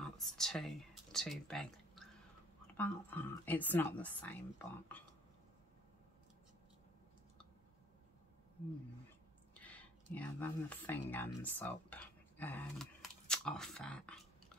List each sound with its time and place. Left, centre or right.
0.0 s speech: centre
9.5 s a sound: centre
10.1 s speech: centre